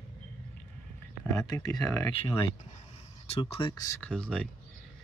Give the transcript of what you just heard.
I think these have actually like two clicks, because like